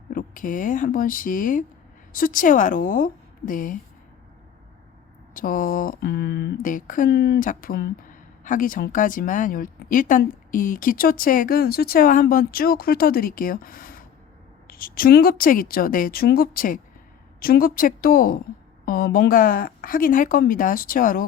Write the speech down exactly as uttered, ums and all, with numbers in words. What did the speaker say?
이렇게 한 번씩 수채화로, 네, 저, 음, 네, 큰 작품 하기 전까지만 일단 이 기초책은 수채화 한번 쭉 훑어드릴게요. 중급책 있죠. 네, 중급책. 중급책도 어, 뭔가 하긴 할 겁니다. 수채화로.